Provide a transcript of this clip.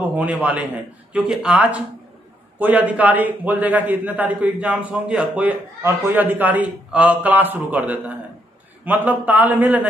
होने वाले हैं, क्योंकि आज कोई अधिकारी बोल देगा कि इतने तारीख को एग्जाम्स होंगे और कोई अधिकारी क्लास शुरू कर देता है, मतलब तालमेल।